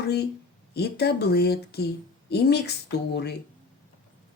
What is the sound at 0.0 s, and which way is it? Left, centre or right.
Speech, left.